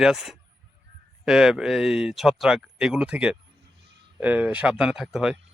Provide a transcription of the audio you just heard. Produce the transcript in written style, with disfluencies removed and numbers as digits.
এই ছত্রাক এগুলো থেকে সাবধানে থাকতে হয়।